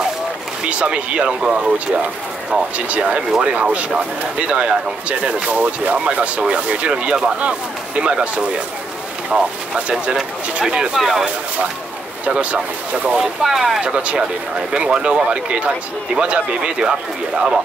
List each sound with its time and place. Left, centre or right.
0.7 s speech: right
2.9 s speech: right; by 11.2 s centre
12.3 s speech: right
13.2 s speech: centre
13.7 s speech: centre